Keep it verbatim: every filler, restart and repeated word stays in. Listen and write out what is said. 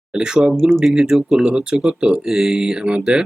তাহলে সবগুলো ডিগ্রি যোগ করলে হচ্ছে কত? এই আমাদের।